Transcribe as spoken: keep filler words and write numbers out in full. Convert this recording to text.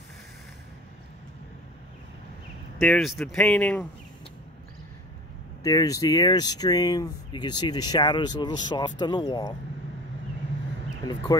There's the painting. There's the Airstream. You can see the shadows a little soft on the wall. And of course,